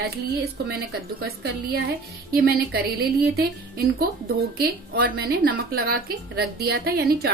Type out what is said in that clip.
प्याज लिए, इसको मैंने कद्दूकस कर लिया है। ये मैंने करेले लिए थे, इनको धो के और मैंने नमक लगा के रख दिया था, यानी।